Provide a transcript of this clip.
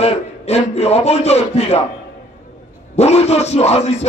MP, অবৈধ এমপিরা, ভূমিদস্যু হাজি।